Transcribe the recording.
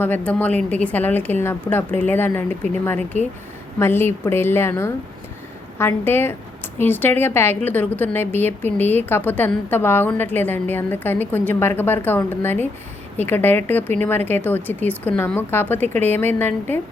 మా పెద్దమ్మ వాళ్ళ ఇంటికి సెలవులకి వెళ్ళినప్పుడు అప్పుడు వెళ్ళేదాన్ని అండి పిండి మరకి. మళ్ళీ ఇప్పుడు వెళ్ళాను. అంటే ఇన్స్టెంట్గా ప్యాకెట్లు దొరుకుతున్నాయి బియ్యం పిండి, కాకపోతే అంత బాగుండట్లేదండి. అందుకని కొంచెం బరక బరక ఉంటుందని ఇక్కడ డైరెక్ట్గా పిండి మరక అయితే వచ్చి తీసుకున్నాము. కాకపోతే ఇక్కడ ఏమైందంటే.